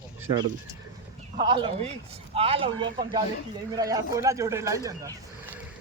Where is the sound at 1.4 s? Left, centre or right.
Right.